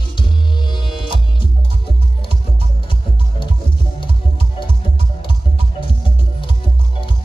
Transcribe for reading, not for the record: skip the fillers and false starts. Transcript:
(no speech)